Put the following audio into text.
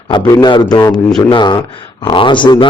அப்ப என்ன அர்த்தம் அப்படின்னு சொன்னா, ஆசை தான்.